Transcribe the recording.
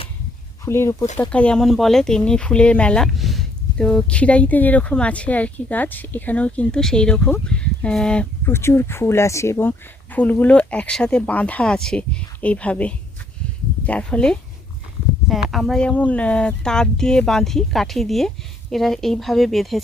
ফুলের উপত্যকা যেমন বলে তেমনি ফুলের মেলা। তো ক্ষীরাইতে যেরকম আছে আর কি গাছ, এখানেও কিন্তু সেই রকম প্রচুর ফুল আছে এবং ফুলগুলো একসাথে বাঁধা আছে এইভাবে, যার ফলে আমরা যেমন তার দিয়ে বাঁধি, কাঠি দিয়ে, এরা এইভাবে বেঁধেছে।